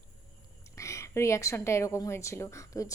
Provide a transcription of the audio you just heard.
রিয়াকশানটা এরকম হয়েছিল। তো।